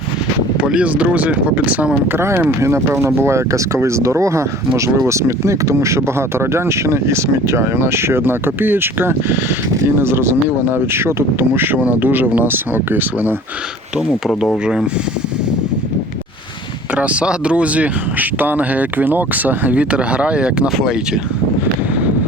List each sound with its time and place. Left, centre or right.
0.6 s speech: centre
2.1 s speech: right
14.3 s speech: centre
16.9 s speech: right